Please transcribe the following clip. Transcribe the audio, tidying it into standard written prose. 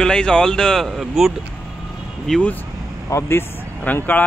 Visualize all the good views of this Rankala